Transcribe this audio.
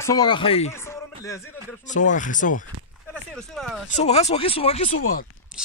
صور أخي، صور أخي، صور. صور، صور، كي صور، كي صور.